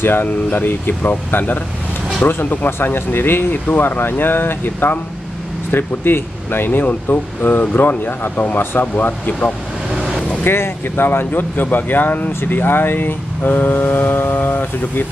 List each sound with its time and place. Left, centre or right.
0.0 s speech: left
9.9 s vehicle: centre
10.4 s speech: left